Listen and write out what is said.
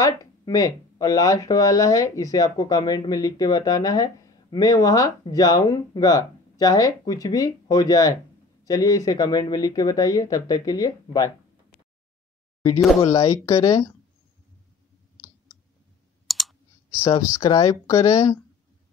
में। और लास्ट वाला है, इसे आपको कमेंट में लिख के बताना है, मैं वहाँ जाऊँगा चाहे कुछ भी हो जाए। चलिए इसे कमेंट में लिख के बताइए। तब तक के लिए बाय। वीडियो को लाइक करें, सब्सक्राइब करें।